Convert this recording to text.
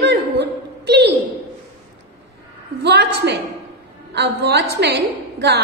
Neighborhood clean. Watchman. A watchman guards.